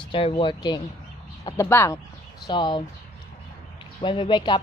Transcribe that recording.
Working at the bank. So when we wake up.